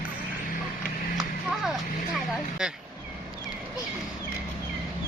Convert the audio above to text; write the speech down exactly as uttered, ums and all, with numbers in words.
พอเหอะถ่ายก่อน